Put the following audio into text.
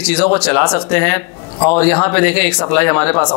चीज़ों को चला सकते हैं। और यहाँ पे देखें एक सप्लाई हमारे पास।